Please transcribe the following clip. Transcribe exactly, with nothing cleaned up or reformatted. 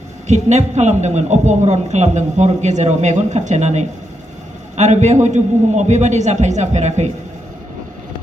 Kidnap खालामदोंमोन, अपहरन खालामदों हर गेजेराव मेगन खाथेनानै। आरो बे हयथ' बुहुमाव बेबादि जाथाय जाफेराखै।